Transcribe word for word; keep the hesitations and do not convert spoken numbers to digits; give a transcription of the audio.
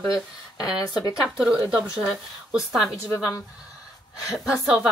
Sobie kaptur dobrze ustawić, żeby Wam pasował.